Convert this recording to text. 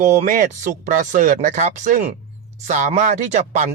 กเมธสุขประเสริฐนะครับ ซึ่งสามารถที่จะปั่น